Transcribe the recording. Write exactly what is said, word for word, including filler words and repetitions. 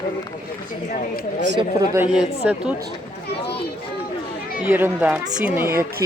Все продається тут. Ерунда. Ціни які.